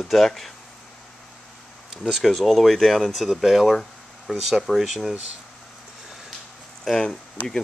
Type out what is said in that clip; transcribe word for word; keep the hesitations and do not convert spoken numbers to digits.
The deck. And this goes all the way down into the bailer where the separation is. And you can